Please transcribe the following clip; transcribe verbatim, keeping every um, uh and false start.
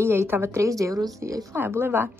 E aí tava três euros e aí falei, ah, vou levar.